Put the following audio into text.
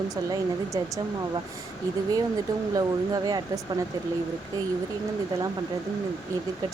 சொல்ல, என்னது ஜட்ஜம்மாவா? இதுவே வந்துட்டு உங்களை ஒழுங்காகவே அட்ரஸ் பண்ண தெரியல இவருக்கு, இவர் எங்கேருந்து இதெல்லாம் பண்ணுறதுன்னு எதிர்கட்சி.